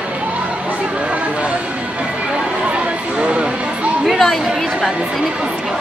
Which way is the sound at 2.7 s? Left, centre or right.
Right.